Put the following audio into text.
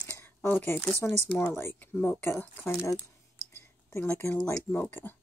Okay, this one is more like mocha, kind of. I think like a light mocha.